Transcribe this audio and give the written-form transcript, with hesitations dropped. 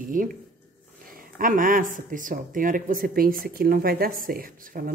A massa, pessoal, tem hora que você pensa que não vai dar certo. Você fala,